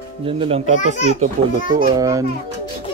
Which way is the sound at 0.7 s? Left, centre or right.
Left.